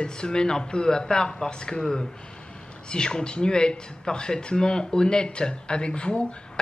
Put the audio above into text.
Cette semaine un peu à part parce que si je continue à être parfaitement honnête avec vous,